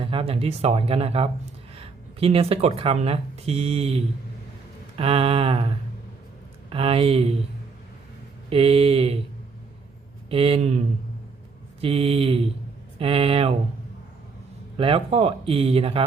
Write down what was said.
นะครับ อย่างที่สอนกันนะครับ พี่เน้นสะกดคำนะ T R I A N G L แล้วก็ E นะครับ